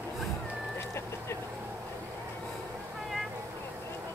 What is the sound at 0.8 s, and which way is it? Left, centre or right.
Vehicle, left.